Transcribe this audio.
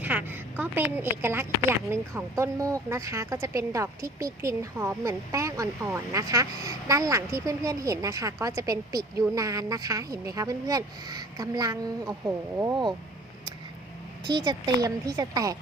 ค่ะ ก็เป็นเอกลักษณ์อีกอย่างหนึ่งของต้นโมกนะคะ ก็จะเป็นดอกที่มีกลิ่นหอมเหมือนแป้งอ่อนๆนะคะ ด้านหลังที่เพื่อนๆเห็นนะคะ ก็จะเป็นปีกยูนานนะคะ เห็นไหมคะเพื่อนๆกำลังโอ้โห ที่จะเตรียมที่จะแตก